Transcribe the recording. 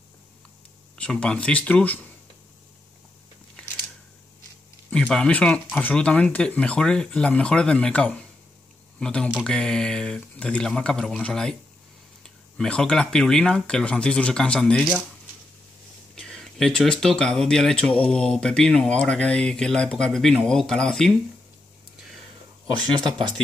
Son Pancistrus. Y para mí son absolutamente mejores, las mejores del mercado. No tengo por qué decir la marca, pero bueno, sale ahí. Mejor que la espirulina, que los ancistrus se cansan de ella. Le echo esto, cada 2 días le echo o pepino, ahora que es la época del pepino, o calabacín, o si no estas pastillas.